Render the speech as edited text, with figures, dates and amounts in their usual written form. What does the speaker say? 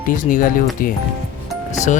तीच निघाली होती.